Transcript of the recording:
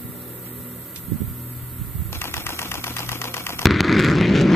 (no speech)